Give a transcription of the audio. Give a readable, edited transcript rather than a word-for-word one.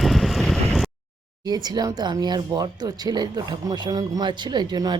গিয়েছিলাম তো আমি আর বর, তো ছেলে তো ঠাকুমার সঙ্গে ঘুমাচ্ছিলো, এই জন্য আর।